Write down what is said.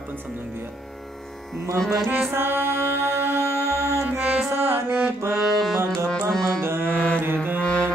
आपण समजून घेऊया. म प नि सा नि सा नि प म ग प म ग रे ग.